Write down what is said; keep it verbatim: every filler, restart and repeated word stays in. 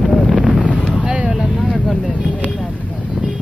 ଆରେ।